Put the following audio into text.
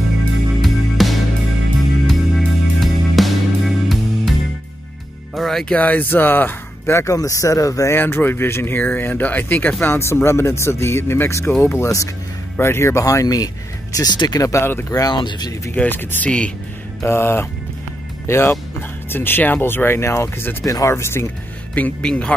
All right, guys, back on the set of Android Vision here, and I think I found some remnants of the New Mexico obelisk right here behind me, just sticking up out of the ground, if you guys could see. Yep, it's in shambles right now because it's been harvesting, being